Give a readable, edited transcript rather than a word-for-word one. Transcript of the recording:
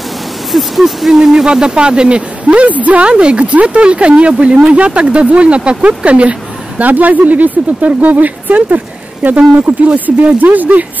С искусственными водопадами. Мы с Дианой где только не были, но я так довольна покупками. Облазили весь этот торговый центр. Я там накупила себе одежды.